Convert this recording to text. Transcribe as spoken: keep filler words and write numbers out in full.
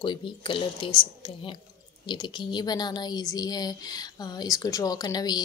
कोई भी कलर दे सकते हैं। ये देखें, ये बनाना इजी है, इसको ड्रॉ करना भी।